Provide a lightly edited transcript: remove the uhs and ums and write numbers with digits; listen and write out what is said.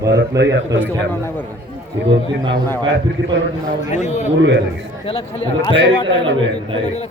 भरतलाही आता विचारलं की दोन तीन नाव काय असतील ती परत नाव बोलूया लगेच. त्याला खाली आता तयारी करायला लावूया डायरेक्ट.